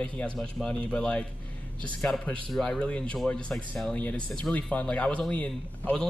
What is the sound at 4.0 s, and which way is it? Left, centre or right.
Speech, centre.